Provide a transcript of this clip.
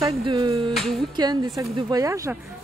Sacs de week-end, des sacs de voyage.